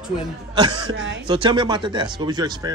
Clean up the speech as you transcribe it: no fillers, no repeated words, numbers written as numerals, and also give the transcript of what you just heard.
Twin. Right. So tell me about the desk. What was your experience?